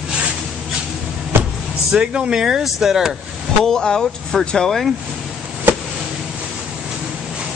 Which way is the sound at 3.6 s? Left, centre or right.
Centre.